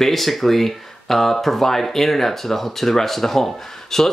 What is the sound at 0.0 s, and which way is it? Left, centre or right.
Speech, centre.